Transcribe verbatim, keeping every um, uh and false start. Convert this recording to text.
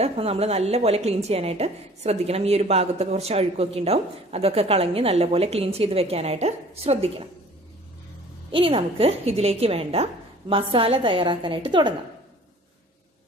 അപ്പോൾ നമ്മൾ നല്ലപോലെ ക്ലീൻ ചെയ്യാനായിട്ട് ശ്രദ്ധിക്കണം. ഈ ഒരു ഭാഗത്തൊക്കെ കുറച്ച് അഴുക്കൊക്കെ ഉണ്ടാവും, അതൊക്കെ കളഞ്ഞ് നല്ലപോലെ ക്ലീൻ ചെയ്ത് വെക്കാനായിട്ട് ശ്രദ്ധിക്കണം. ഇനി നമുക്ക് ഇതിലേക്ക് വേണ്ട മസാല തയ്യാറാക്കാനായിട്ട് തുടങ്ങാം.